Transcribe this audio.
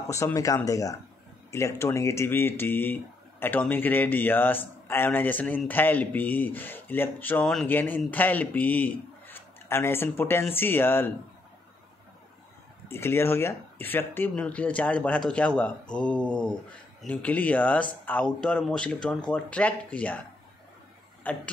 आपको सब में काम देगा। Electronegativity, atomic radius, ionization enthalpy, electron gain enthalpy, ionization potential. Clear हो गया। Effective nuclear charge बढ़ा तो क्या हुआ? ओ nucleus outer most electron को अट्रैक्ट किया।